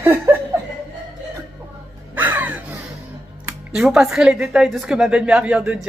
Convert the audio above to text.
Je vous passerai les détails de ce que ma belle-mère vient de dire.